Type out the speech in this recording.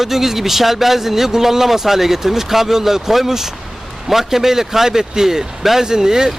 Gördüğünüz gibi Shell benzinliği kullanılamaz hale getirmiş. Kamyonları koymuş. Mahkemeyle kaybettiği benzinliği.